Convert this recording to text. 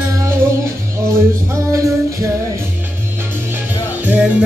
All his hard-earned cash. And